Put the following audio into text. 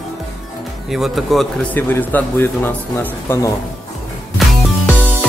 И вот такой вот красивый результат будет у нас в наших панно.